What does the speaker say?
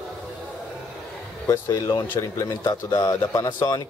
Questo è il launcher implementato da Panasonic.